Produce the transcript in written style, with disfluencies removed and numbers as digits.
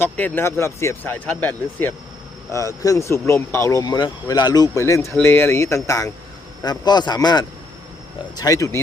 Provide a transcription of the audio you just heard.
ซ็อกเก็ตนะครับสำหรับเสียบสายชาร์จแบตหรือเสียบ เครื่องสูบลมเป่าลมนะเวลาลูกไปเล่นทะเลอะไรอย่างนี้ต่างๆนะครับก็สามารถ ใช้จุดนี้